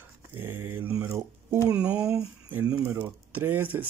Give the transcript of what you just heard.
El número 1, el número 3.